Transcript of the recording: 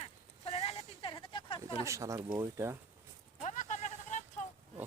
এই যে আমার শালার বউ এটা।